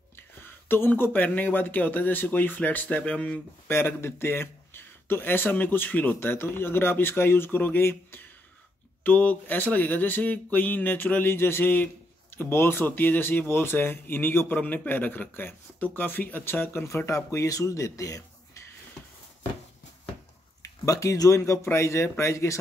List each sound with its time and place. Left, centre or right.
0.1 s speech: left
3.6 s speech: left
20.8 s speech: left